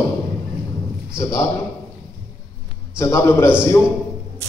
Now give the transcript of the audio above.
CW, CW Brasil.